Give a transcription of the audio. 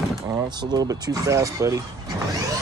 Oh, it's a little bit too fast, buddy.